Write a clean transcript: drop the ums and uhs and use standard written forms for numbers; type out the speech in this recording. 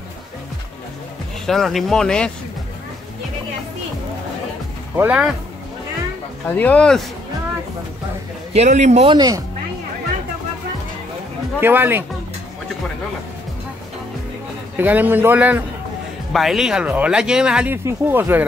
Están los limones. Hola. Adiós. Quiero limones. ¿Qué vale? 8 por el dólar. Regáleme un dólar. Va, elíjalo. Ojalá lleguen a salir sin jugo, suegra.